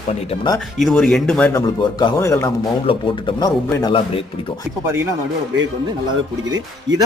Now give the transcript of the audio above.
பண்ணிட்டோம்னா இது ஒரு எண்டு மாதிரி நம்மளுக்கு ஒர்க் ஆகும். இதில் நம்ம மவுண்ட்ல போட்டுட்டோம்னா ரொம்பவே நல்லா பிரேக் பிடிக்கும். இப்போ பார்த்தீங்கன்னா அந்த வண்டியோட பிரேக் வந்து நல்லாவே பிடிக்குது. இதை